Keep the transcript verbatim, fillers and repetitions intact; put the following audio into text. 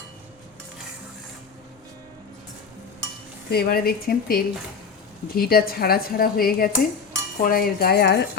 তো এবারে দেখছেন তেল ঘিটা ছাড়া ছাড়া হয়ে গেছে, কড়াইয়ের গায়ে আর।